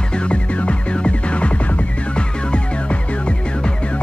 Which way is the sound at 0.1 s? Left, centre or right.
Left.